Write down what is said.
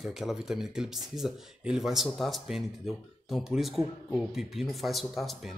Aquela vitamina que ele precisa, ele vai soltar as penas, entendeu? Então por isso que o pepino faz soltar as penas.